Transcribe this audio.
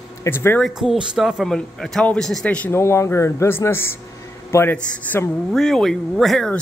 It's very cool stuff from a television station no longer in business, but it's some really rare